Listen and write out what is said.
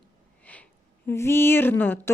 Вірно,